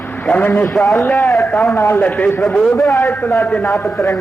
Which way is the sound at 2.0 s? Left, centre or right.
Left.